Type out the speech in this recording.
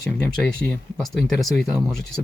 W Niemczech. Jeśli Was to interesuje, to możecie sobie